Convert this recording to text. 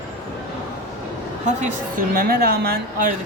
Hafif sürmeme rağmen aradaki